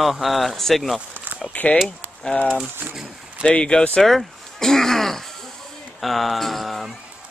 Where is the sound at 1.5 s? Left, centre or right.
Left.